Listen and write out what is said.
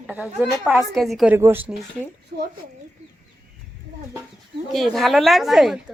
এক একজনে 5 কেজি করে গোশ নিয়েছি। কি ভালো লাগছে?